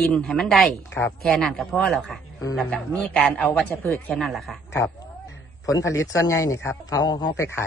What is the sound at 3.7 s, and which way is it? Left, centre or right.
Speech, left.